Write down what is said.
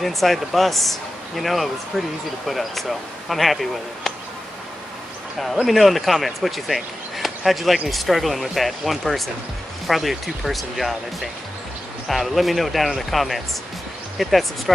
Inside the bus, you know, it was pretty easy to put up, so I'm happy with it. Let me know in the comments what you think. How'd you like me struggling with that one person? It's probably a two-person job, I think. But let me know down in the comments. Hit that subscribe.